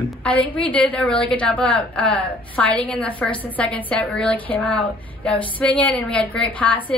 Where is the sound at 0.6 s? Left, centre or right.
Centre.